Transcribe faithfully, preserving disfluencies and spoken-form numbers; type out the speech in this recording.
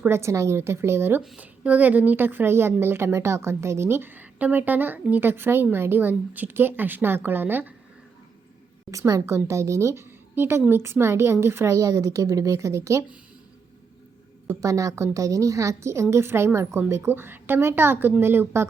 ಕೂಡ ಚೆನ್ನಾಗಿರುತ್ತೆ ಫ್ಲೇವರು. ಇವಾಗ ಇದು ನೀಟಾಗಿ ಫ್ರೈ ಆದಮೇಲೆ ಟೊಮೆಟೊ ಹಾಕ್ಕೊತಾ ಇದ್ದೀನಿ. ಟೊಮೆಟೊನ ನೀಟಾಗಿ ಫ್ರೈ ಮಾಡಿ ಒಂದು ಚಿಟಿಕೆ ಅರಿಶಿನ ಹಾಕ್ಕೊಳ್ಳೋಣ. ಮಿಕ್ಸ್ ಮಾಡ್ಕೊತಾ ಇದ್ದೀನಿ. ನೀಟಾಗಿ ಮಿಕ್ಸ್ ಮಾಡಿ ಹಂಗೆ ಫ್ರೈ ಆಗೋದಕ್ಕೆ ಬಿಡಬೇಕು. ಅದಕ್ಕೆ ಉಪ್ಪನ್ನು ಹಾಕ್ಕೊತಾ ಇದ್ದೀನಿ. ಹಾಕಿ ಹಂಗೆ ಫ್ರೈ ಮಾಡ್ಕೊಬೇಕು. ಟೊಮೆಟೊ ಹಾಕಿದ್ಮೇಲೆ ಉಪ್ಪು.